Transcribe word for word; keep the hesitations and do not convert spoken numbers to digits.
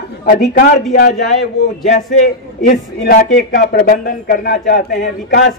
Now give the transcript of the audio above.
अधिकार दिया जाए, वो जैसे इस इलाके का प्रबंधन करना चाहते हैं, विकास।